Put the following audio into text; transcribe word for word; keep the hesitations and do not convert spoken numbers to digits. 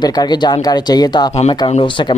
प्रकार की जानकारी चाहिए तो आप हमें कमेंट बॉक्स से।